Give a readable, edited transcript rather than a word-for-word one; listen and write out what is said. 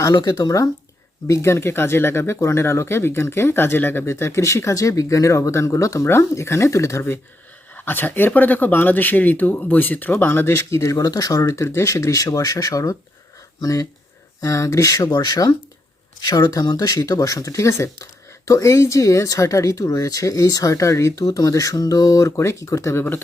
আলোকে তোমরা বিজ্ঞানকে কাজে লাগাবে, কোরআনের আলোকে বিজ্ঞানকে কাজে লাগাবে। তা কৃষিকাজে বিজ্ঞানের অবদানগুলো তোমরা এখানে তুলে ধরবে। আচ্ছা, এরপরে দেখো বাংলাদেশের ঋতু বৈচিত্র্য। বাংলাদেশ কী দেশ বলো তো? ষড়ঋতুর দেশ, গ্রীষ্ম, বর্ষা, শরৎ, মানে গ্রীষ্ম, বর্ষা, শরৎ, হেমন্ত, শীত, বসন্ত, ঠিক আছে। তো এই যে ছয়টা ঋতু রয়েছে, এই ছয়টা ঋতু তোমাদের সুন্দর করে কি করতে হবে বলো তো?